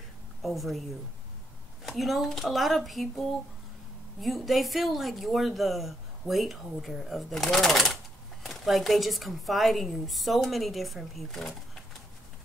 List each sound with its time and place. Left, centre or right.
0.4 s a woman's voice: centre
1.9 s a woman's voice: centre